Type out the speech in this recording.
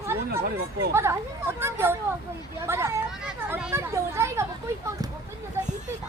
주원이랑 자리 바꿔. 맞아. 맞아. 어떤 여자애가 먹고 있던 어떤 여자 입에.